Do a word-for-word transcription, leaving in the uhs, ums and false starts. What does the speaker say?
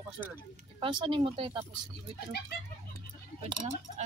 Ipasa nimo tayo tapos i-withdraw. Pwede lang?